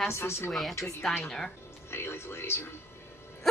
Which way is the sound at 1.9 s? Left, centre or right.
Left.